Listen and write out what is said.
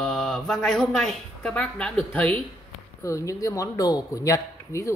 Và ngày hôm nay các bác đã được thấy những cái món đồ của Nhật, ví dụ.